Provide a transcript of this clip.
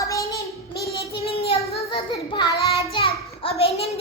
O benim milletimin yıldızıdır, parlayacak. O benim.